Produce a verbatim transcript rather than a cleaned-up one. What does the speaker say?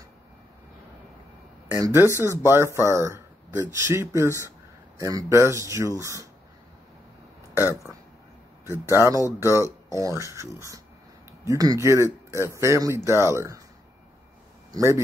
And this is by far the cheapest and best juice ever. The Donald Duck orange juice. You can get it at Family Dollar, maybe.